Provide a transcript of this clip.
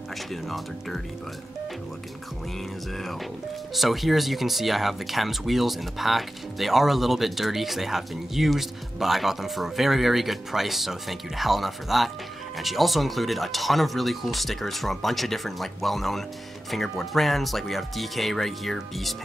Actually, they're not, they're dirty, but they're looking clean as hell. So here, as you can see, I have the Kemz wheels in the pack. They are a little bit dirty because they have been used, but I got them for a very, very good price, so thank you to Helena for that. And she also included a ton of really cool stickers from a bunch of different like well-known fingerboard brands. Like we have DK right here, Beast.